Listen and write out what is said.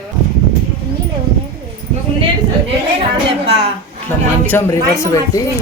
ఇట్లా మంచం రివర్స్ పెట్టి.